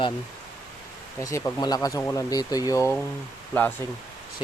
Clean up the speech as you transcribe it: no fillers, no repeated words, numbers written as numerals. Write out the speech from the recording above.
Kasi pag malakas ang ulan dito yung flashing.